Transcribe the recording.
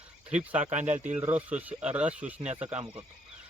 Thrips हा कांद्यातील रस शोषण्याचं काम करतो.